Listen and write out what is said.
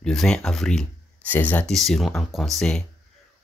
Le 20 avril, ces artistes seront en concert.